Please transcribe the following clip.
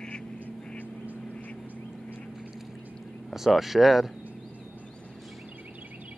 I saw a shad.